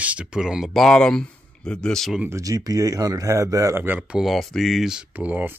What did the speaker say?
To put on the bottom. This one, the GP800 had that. I've got to pull off these, pull off